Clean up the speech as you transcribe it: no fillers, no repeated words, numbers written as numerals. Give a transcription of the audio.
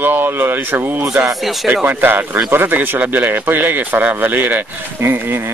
La ricevuta e quant'altro. L'importante è che ce l'abbia lei, e poi lei che farà valere in